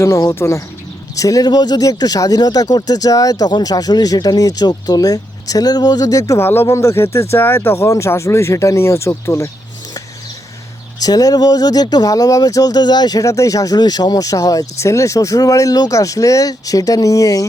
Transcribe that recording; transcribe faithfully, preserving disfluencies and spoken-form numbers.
হতো না। ছেলের বউ যদি একটু স্বাধীনতা করতে চায়, তখন শাশুড়ি সেটা নিয়ে চোখ তোলে। ছেলের বউ যদি একটু ভালো মন্দ খেতে চায়, তখন শাশুড়ি সেটা নিয়েও চোখ তোলে। ছেলের বউ যদি একটু ভালোভাবে চলতে যায়, সেটাতেই শাশুড়ির সমস্যা হয়। ছেলে শ্বশুরবাড়ির লোক আসলে সেটা নিয়েই।